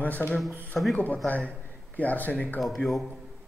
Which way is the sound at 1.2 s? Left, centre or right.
Left.